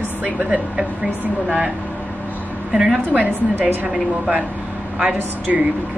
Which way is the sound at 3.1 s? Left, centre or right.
Right.